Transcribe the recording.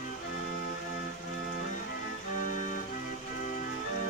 (no speech)